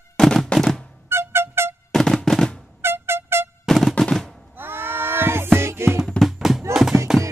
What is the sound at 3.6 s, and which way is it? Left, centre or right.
Music, centre.